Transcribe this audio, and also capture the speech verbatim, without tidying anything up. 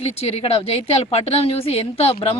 ఇచ్చారు. ఇక్కడ జగిత్యాల పట్టణం చూసి ఎంత బ్రహ్మ.